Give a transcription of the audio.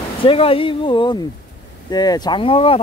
제가 입은 장화가.